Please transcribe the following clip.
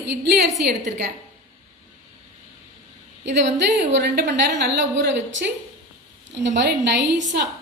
இட்லி அரிசி எடுத்திருக்கேன். இதை வந்து ஒரு 2 மணி நேரம் நல்லா ஊற வச்சு இந்த மாதிரி நைஸாக.